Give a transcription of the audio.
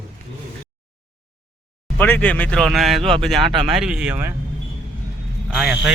પડી ગઈ મિત્રો, ને જો આ બધી આંટા મારવી છે અમે અહીંયા.